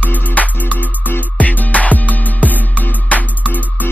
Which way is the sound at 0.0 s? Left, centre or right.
Left.